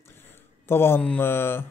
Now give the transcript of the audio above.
طبعا.